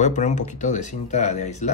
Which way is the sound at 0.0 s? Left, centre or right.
Left.